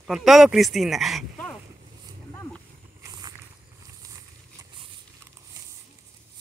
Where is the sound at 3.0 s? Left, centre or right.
Centre.